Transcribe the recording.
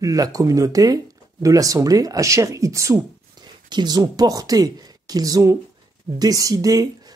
La communauté, de l'assemblée, Asher Itsu, qu'ils ont porté, qu'ils ont décidé.